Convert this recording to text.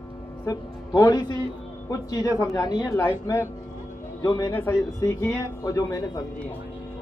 सिर्फ थोड़ी सी कुछ चीज़ें समझानी है लाइफ में, जो मैंने सीखी है और जो मैंने समझी है।